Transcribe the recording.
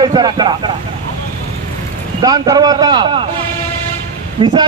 వేశారు అక్కడ. దాని తర్వాత విశాఖ.